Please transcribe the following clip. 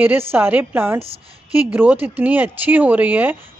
मेरे सारे प्लांट्स की ग्रोथ इतनी अच्छी हो रही है।